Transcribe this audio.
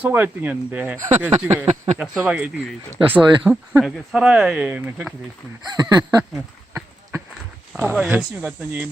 소가 1등이었는데 그래서 지금 약서박이 1등이 돼 있죠. 약서요? 네, 그 설화에는 그렇게 돼 있습니다. 소가 열심히 갔더니.